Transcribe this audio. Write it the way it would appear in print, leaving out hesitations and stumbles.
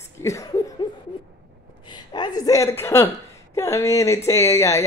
Excuse me. I just had to come in and tell y'all.